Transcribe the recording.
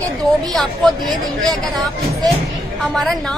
दो भी आपको दे देंगे अगर आप इनसे हमारा नाम।